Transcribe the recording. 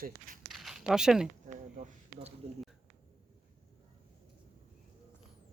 আসেনি। হ্যাঁ, 10 10।